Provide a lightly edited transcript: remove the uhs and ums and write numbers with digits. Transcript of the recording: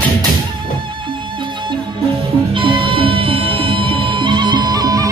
(no speech)